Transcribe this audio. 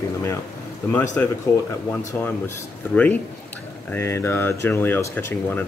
Them out. The most I ever caught at one time was 3, and generally I was catching one at